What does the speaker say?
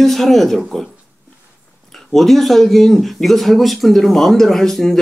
살아야 될까요? 어디에 살긴 네가 살고 싶은 대로 마음대로 할 수 있는.